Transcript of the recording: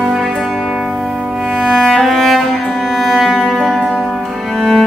(no speech)